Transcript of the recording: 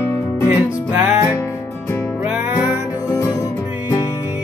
It's back, Rattle.